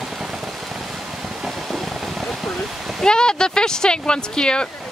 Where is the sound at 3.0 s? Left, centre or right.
Centre.